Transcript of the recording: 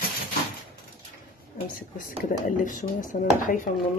امسك بس كده اقلب شوية عشان أنا خايفة من.